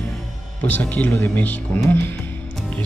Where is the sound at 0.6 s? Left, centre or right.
Left.